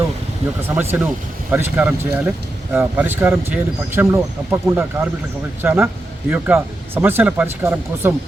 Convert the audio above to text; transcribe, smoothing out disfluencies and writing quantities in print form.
ఈ యొక్క సమస్యను పరిష్కారం చేయాలి. పరిష్కారం చేయని పక్షంలో తప్పకుండా కార్మికుల పక్షాన ఈ యొక్క సమస్యల పరిష్కారం కోసం.